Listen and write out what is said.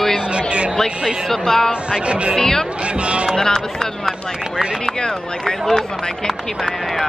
Blake plays football, I can see him, and then all of a sudden I'm like, where did he go? Like, I lose him. I can't keep my eye